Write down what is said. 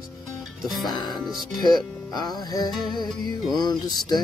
The finest pet I have, you understand.